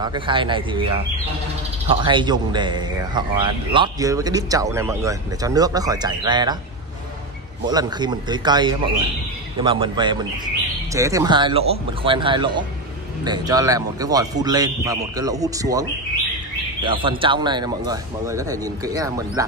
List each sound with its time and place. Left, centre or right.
0.0 s speech: centre
1.9 s speech: centre
7.6 s speech: centre